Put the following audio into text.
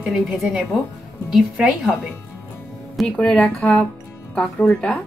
তেলেই ভেজে নেব, ডিপ ফ্রাই হবে। তৈরি করে রাখা কাঁকরোলটা।